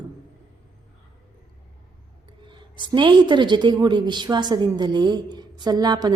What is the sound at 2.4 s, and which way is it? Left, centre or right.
A woman's voice, centre.